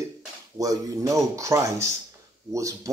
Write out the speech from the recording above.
Well, you know Christ was born.